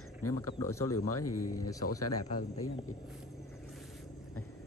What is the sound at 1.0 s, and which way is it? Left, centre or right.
Speech, left.